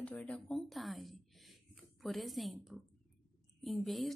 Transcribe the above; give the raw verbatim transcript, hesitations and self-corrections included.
Da contagem. Por exemplo, em vez